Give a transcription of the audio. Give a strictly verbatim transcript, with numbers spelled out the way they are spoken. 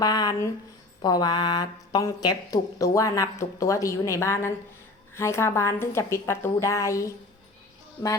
บ้าน เพราะว่าต้องเก็บทุกตัวนับทุกตัวที่อยู่ในบ้านนั้น ให้ค่าบ้านถึงจะปิดประตูได้ บ้าน